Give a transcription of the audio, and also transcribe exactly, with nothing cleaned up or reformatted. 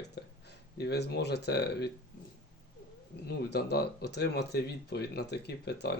І ви зможете від, ну, да- да- отримати відповідь на такі питання.